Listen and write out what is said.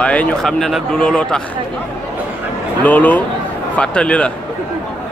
Waaye ñu xam ne nag du looloo tax, loolu fàttali la.